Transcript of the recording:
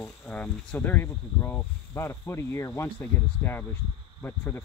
So they're able to grow about a foot a year once they get established. But for the